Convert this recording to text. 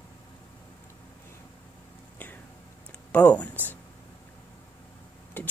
Bones. Did